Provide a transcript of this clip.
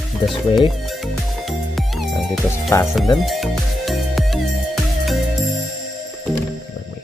this way, and you just fasten them. Let me